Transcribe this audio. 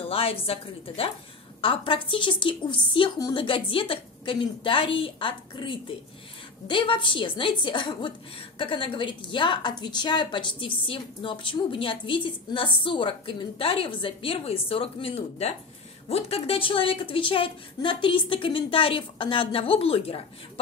Life закрыто, да? А практически у всех, у многодетных комментарии открыты. Да и вообще, знаете, вот как она говорит, я отвечаю почти всем, ну а почему бы не ответить на 40 комментариев за первые 40 минут, да? Вот когда человек отвечает на 300 комментариев на одного блогера,